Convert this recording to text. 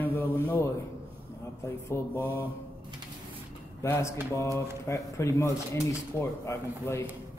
Illinois. I play football, basketball, pretty much any sport I can play.